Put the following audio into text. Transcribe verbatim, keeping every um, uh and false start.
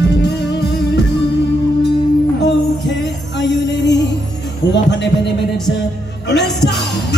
Okay, are you ready? ว่าพันในเป็นในเป็นเซอร์ Let's go.